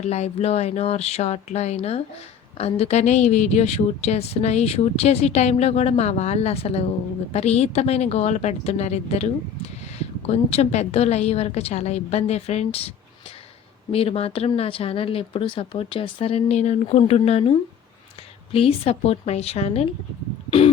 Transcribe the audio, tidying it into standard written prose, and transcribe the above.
లైవ్లో అయినా ఆర్ షార్ట్లో అయినా. అందుకనే ఈ వీడియో షూట్ చేస్తున్నా. ఈ షూట్ చేసే టైంలో కూడా మా వాళ్ళు అసలు విపరీతమైన గోల పెడుతున్నారు ఇద్దరు. కొంచెం పెద్దోళ్ళు అయ్యే వరకు చాలా ఇబ్బందే ఫ్రెండ్స్. మీరు మాత్రం నా ఛానల్ ఎప్పుడూ సపోర్ట్ చేస్తారని నేను అనుకుంటున్నాను. Please support my channel.